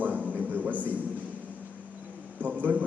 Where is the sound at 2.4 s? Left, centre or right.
Right.